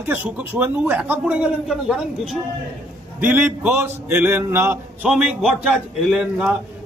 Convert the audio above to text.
শুভেন্দুবাবু একা পড়ে গেলেন কেন জানেন কিছু? দিলীপ ঘোষ এলেন না, শমীক ভট্টাচার্য এলেন না।